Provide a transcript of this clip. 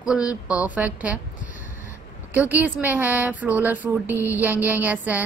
बिल्कुल परफेक्ट है, क्योंकि इसमें है floral fruity, ylang ylang essence.